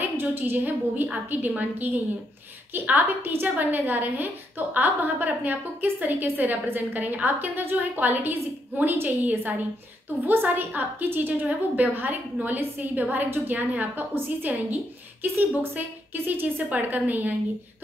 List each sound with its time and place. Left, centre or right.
0.0 s a woman's voice: right
2.9 s a woman's voice: right